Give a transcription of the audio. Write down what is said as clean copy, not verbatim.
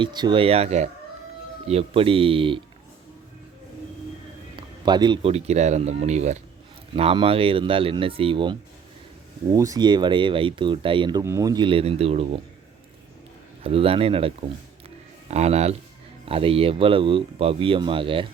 நகைச்சுவையாக எப்படி பதில் கொடுக்கிறார் அந்த முனிவர். நாமாக இருந்தால் என்ன செய்வோம்? ஊசியை வடையை வைத்து விட்டாய் என்று மூஞ்சில் எறிந்து விடுவோம். அதுதானே நடக்கும். ஆனால் அதை எவ்வளவு பவ்யமாக.